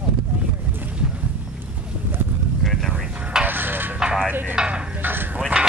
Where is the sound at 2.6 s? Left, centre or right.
Centre.